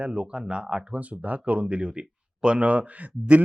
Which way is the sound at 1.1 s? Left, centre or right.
Right.